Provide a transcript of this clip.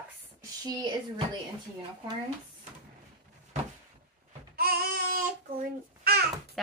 She is really into unicorns.